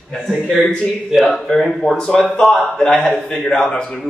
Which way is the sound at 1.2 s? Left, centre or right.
Centre.